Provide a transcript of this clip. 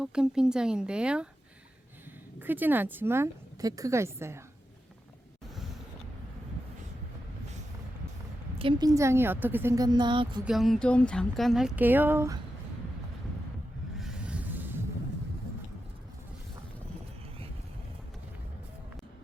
캠핑장인데요. 크진 않지만 데크가 있어요. 캠핑장이 어떻게 생겼나 구경 좀 잠깐 할게요.